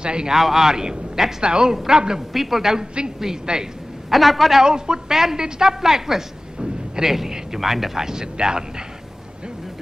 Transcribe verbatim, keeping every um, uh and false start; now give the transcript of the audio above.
Saying, how are you? That's the whole problem. People don't think these days. And I've got a whole foot bandaged up like this. Really, do you mind if I sit down?